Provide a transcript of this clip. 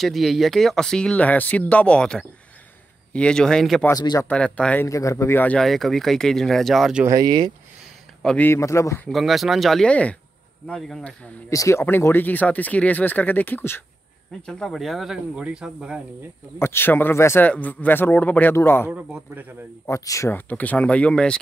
यही है कि ये असील है, सीधा बहुत है। ये जो है इनके पास भी जाता रहता है, इनके घर पे भी आ जाए कभी, कई कई दिन रह जा। और जो है ये अभी मतलब गंगा स्नान जा लिया ये ना जी, गंगा स्नान नहीं। इसकी अपनी घोड़ी के साथ इसकी रेस वेस करके देखी कुछ? नहीं, चलता बढ़िया है वैसे, घोड़ी के साथ भगाया नहीं है कभी। अच्छा, मतलब वैसे वैसे रोड पर बढ़िया दौड़ा, रोड पर बहुत बढ़िया चला जी। अच्छा, तो किसान भाइयों मैं इसकी।